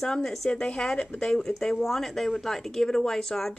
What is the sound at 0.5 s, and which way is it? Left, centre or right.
Speech, left.